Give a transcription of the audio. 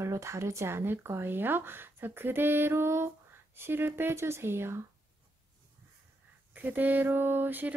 별로 다르지 않을 거예요. 자, 그대로 실을 빼주세요. 그대로 실을